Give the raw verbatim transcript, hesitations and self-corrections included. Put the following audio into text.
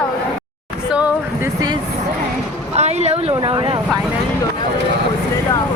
So this is I love Lonavala. Finally Lonavala पोहोचलेलो आहोत.